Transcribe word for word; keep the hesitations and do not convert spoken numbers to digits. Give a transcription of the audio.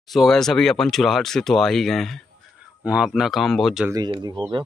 So guys अभी अपन चुराहट से तो आ ही गए हैं, वहाँ अपना काम बहुत जल्दी जल्दी हो गया।